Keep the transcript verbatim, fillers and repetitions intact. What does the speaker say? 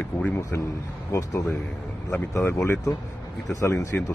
Cubrimos el costo de la mitad del boleto y te salen ciento.